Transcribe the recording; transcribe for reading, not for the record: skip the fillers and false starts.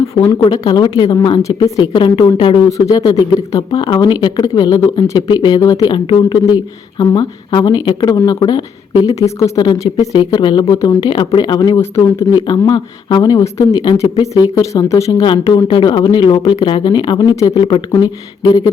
Phone కూడా కలవట్లేదమ్మా అని చెప్పి శ్రీకర్ అంటూ ఉంటాడు. సుజాత దగ్గరికి తప్ప అవని ఎక్కడికి వెళ్ళదు అని చెప్పి వేదవతి అంటూ ఉంటుంది. అమ్మ అవని ఎక్కడ ఉన్నా కూడా వెళ్ళి తీసుకొస్తారని చెప్పి శ్రీకర్ వెళ్ళబోతూ ఉంటే అప్పుడే అవని వస్తూ ఉంటుంది. అమ్మ అవని వస్తుంది అని చెప్పి శ్రీకర్ సంతోషంగా అంటూ ఉంటాడు. అవని లోపలికి రాగానే అవని చేతులు పట్టుకుని గిరగిర.